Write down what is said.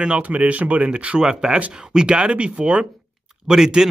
In Ultimate Edition, but in the TrueFX. We got it before, but it didn't